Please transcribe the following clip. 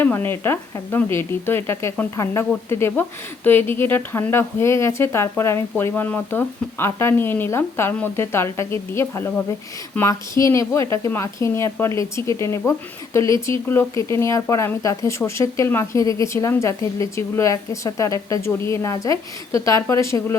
মানে এটা একদম রেডি। তো এটাকে এখন ঠান্ডা করতে দেব। তো এদিকে এটা ঠান্ডা হয়ে গেছে। তারপরে আমি পরিমাণ মতো আটা নিয়ে নিলাম, তার মধ্যে তালটাকে দিয়ে ভালোভাবে মাখিয়ে নেব। এটাকে মাখিয়ে নেওয়ার পর লেচি কেটে নেব। তো লেচিগুলো কেটে নেওয়ার পর আমি তাতে সর্ষের তেল মাখিয়ে রেখেছিলাম, যাতে লেচিগুলো একের সাথে আরেকটা জড়িয়ে না যায়। তো তারপরে সেগুলো।